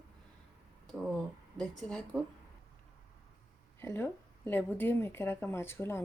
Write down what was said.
তো দেখতে থাকুন। হ্যালো, লেবু দিয়ে মেখে রাখা মাছগুলো।